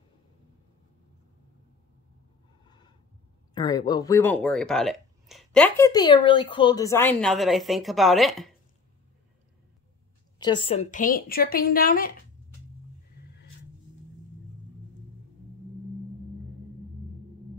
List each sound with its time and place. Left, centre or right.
3.5 s speech: centre
10.4 s a woman's voice: centre